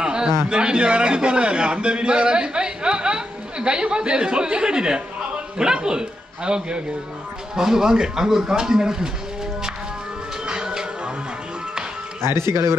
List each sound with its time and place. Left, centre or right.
0.0 s a man's voice: right
7.5 s speech: centre
10.4 s music: right